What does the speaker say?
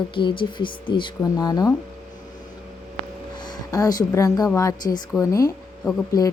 KG fish తీసుకున్నాను. శుభ్రంగా wash చేసుకొని ఒక ప్లేట్.